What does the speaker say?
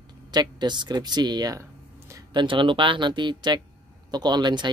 Cek deskripsi ya. Dan jangan lupa nanti cek toko online saya.